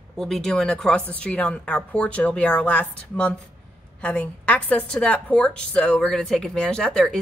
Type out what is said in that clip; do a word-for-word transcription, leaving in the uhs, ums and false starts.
We'll be doing across the street on our porch. It'll be our last month having access to that porch, so we're gonna take advantage of that. There is